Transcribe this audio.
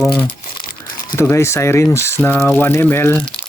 Ito guys, syringe na 1 ml.